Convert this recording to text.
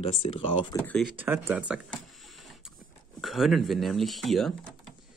Das hier drauf gekriegt hat, zack, zack, können wir nämlich hier